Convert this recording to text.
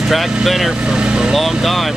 Track's been here for a long time.